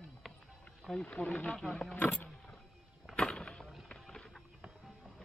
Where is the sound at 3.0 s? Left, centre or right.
Centre.